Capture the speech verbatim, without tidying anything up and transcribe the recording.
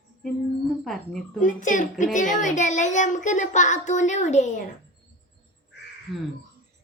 എന്നും പറഞ്ഞിട്ടും ചെറുപ്പത്തിലെ വീഡിയോ അല്ല, നമുക്ക് ഇന്ന് പാത്തുവിന്റെ വീഡിയോ ചെയ്യണം. ഉം.